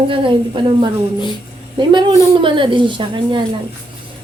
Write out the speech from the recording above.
Hanggang ngayon, hindi pa naman marunong. May marunong naman na din siya, kanya lang.